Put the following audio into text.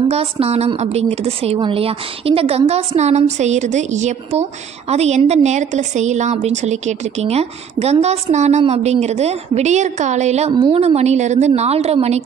கங்கா ஸ்நானம் அப்படிங்கிறது செய்வோம் இல்லையா? இந்த கங்கா ஸ்நானம் செய்கிறது எப்போ, அது எந்த நேரத்தில் செய்யலாம் அப்படின்னு சொல்லி கேட்டிருக்கீங்க. கங்கா ஸ்நானம் அப்படிங்கிறது விடியற் காலையில் 3 மணிலேருந்து 4:30 மணி.